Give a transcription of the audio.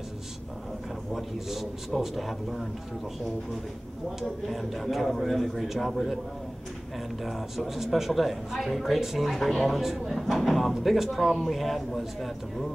Kind of what he's supposed to have learned through the whole movie. And Kevin really did a great job with it. And so it was a special day. It was great, great scenes, great moments. The biggest problem we had was that the room